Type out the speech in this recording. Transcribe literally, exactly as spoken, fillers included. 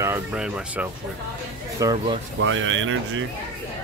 I brand myself with Starbucks Buy Energy.